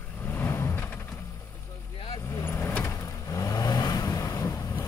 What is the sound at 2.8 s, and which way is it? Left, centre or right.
Vehicle, left.